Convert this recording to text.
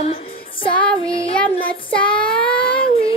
Sorry, I'm not sorry.